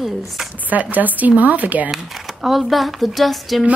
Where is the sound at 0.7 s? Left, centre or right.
Right.